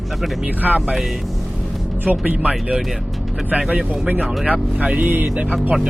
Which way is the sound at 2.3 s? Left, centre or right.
Centre.